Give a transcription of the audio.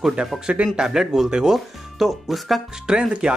को डेपोक्सेटिन टैबलेट बोलते हो, तो उसका स्ट्रेंथ क्या